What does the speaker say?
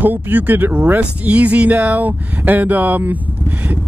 Hope you could rest easy now, and.